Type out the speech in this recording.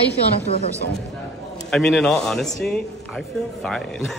How are you feeling after rehearsal? I mean, in all honesty, I feel fine.